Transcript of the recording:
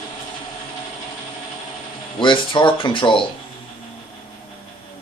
With torque control.